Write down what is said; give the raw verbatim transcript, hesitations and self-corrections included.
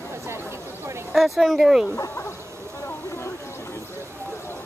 That's what I'm doing.